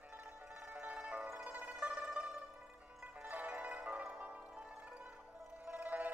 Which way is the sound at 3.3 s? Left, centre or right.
Right.